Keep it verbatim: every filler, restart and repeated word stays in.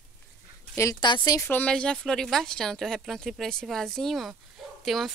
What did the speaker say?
Ele tá sem flor, mas já floriu bastante. Eu replantei pra esse vasinho, ó. Tem uma